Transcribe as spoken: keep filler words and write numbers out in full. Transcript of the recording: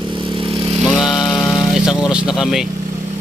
Mga isang oras na kami.